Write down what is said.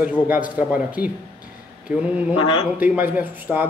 Advogadas que trabalham aqui, que eu não tenho mais me assustado.